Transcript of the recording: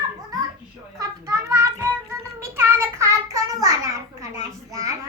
Bunun Kaptan Marvel'ın bir tane kalkanı var arkadaşlar.